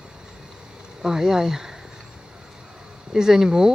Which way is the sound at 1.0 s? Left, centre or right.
Centre.